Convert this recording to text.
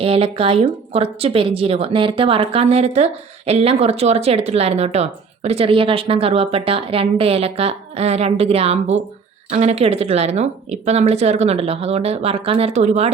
ഏലക്കായും കുറച്ച് പെരുംജീരകവും. നേരത്തെ വറക്കാൻ നേരത്ത് എല്ലാം കുറച്ച് കുറച്ച് എടുത്തിട്ടുള്ളായിരുന്നു കേട്ടോ. ഒരു ചെറിയ കഷ്ണം കറുവപ്പട്ട, 2 ഏലക്ക, 2 ഗ്രാമ്പു അങ്ങനെയൊക്കെ എടുത്തിട്ടുള്ളായിരുന്നു. ഇപ്പം നമ്മൾ ചേർക്കുന്നുണ്ടല്ലോ, അതുകൊണ്ട് വറക്കാൻ നേരത്ത് ഒരുപാട്.